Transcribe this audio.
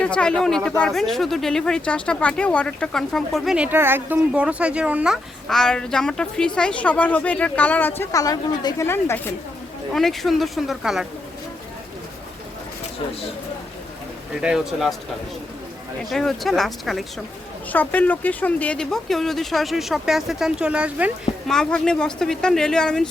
চাইলেও নিতে পারবেন, শুধু ডেলিভারি চার্জটা পাঠিয়ে অর্ডারটা কনফার্ম করবেন। এটার একদম বড় সাইজের ওড়না আর জামাটা ফ্রি সাইজ সবার হবে। এটার কালার আছে, কালারগুলো দেখে নেন। দেখেন অনেক সুন্দর সুন্দর কালার। শেষ, এটাই হচ্ছে লাস্ট কালেকশন। এটাই হচ্ছে লাস্ট কালেকশন। শপের লোকেশন দিয়ে দিব, কেউ যদি সরাসরি শপে আসতে চান চলে আসবেন মা ভাগ্নে বস্ত্রবিতান, রেলওয়ে আলামিন।